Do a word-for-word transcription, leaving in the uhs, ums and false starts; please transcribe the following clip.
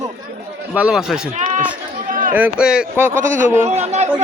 ভালো মাছ পাইছেন। এ, এ, ক- কত কেজি হবো?